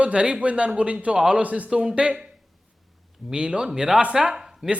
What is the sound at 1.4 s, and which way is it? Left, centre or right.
Speech, right.